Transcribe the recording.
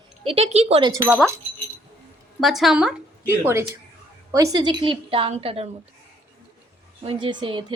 এটা কি করেছো বাবা? বাছা আমার কি করেছো? ওই সে যে ক্লিপটা আংটাটার মতো, ওই যে সে।